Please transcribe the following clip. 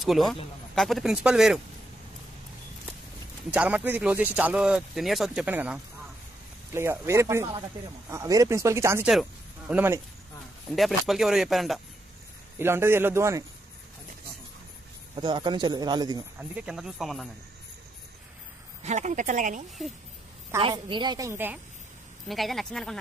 School, కాకపోతే principal వేరు. చాలా మటుకు ఇది క్లోజ్ చేసి చాలా 10 years అవుతుంది చెప్పాను కదా. ఇట్లా ఇక వేరే ప్రిన్సిపల్కి ఛాన్స్ ఇచ్చారు ఉండమని. అంటే ఆ ప్రిన్సిపల్కి ఎవరో చెప్పారంట ఇలా ఉంటుంది వెళ్ళొద్దు అని. అక్కడ నుంచి రాలేదు ఇంకా. అందుకే కింద చూసుకోమన్నాను నేను. అలా కనిపించలే కానీ వీడియో అయితే ఇంతే. మీకైతే నచ్చింది అనుకుంటున్నాను.